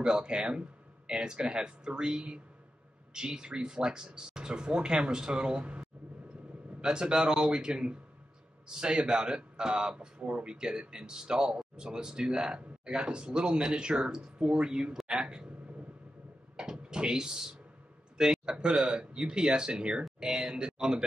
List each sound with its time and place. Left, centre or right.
0.0 s speech: right
16.5 s a sound: centre
18.1 s speech: centre